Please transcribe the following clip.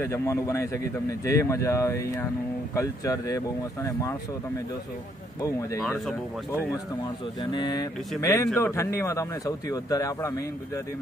જમવાનું બનાવી શકી, તમને જે મજા આવે. અહીંયાનું કલ્ચર છે બહુ મસ્ત અને માણસો તમે જોશો બહુ મજા આવી જશે. માણસો બહુ મસ્ત છે. બહુ મસ્ત માણસો છે અને મેઇન તો ઠંડીમાં તમને સૌથી વધારે આપણા મેઇન ગુજરાતી.